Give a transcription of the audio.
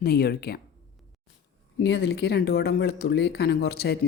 നെയ്യൊഴിക്കാം. ഇനി അതിലേക്ക് 2 കുടം വെളുത്തുള്ളി കനം കുറച്ച്.